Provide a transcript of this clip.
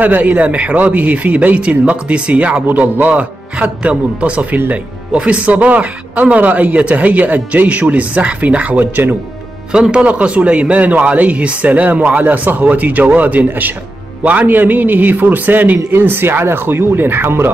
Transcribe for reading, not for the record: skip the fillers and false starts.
إلى محرابه في بيت المقدس يعبد الله حتى منتصف الليل. وفي الصباح أمر أن يتهيأ الجيش للزحف نحو الجنوب، فانطلق سليمان عليه السلام على صهوة جواد أشهب، وعن يمينه فرسان الإنس على خيول حمراء.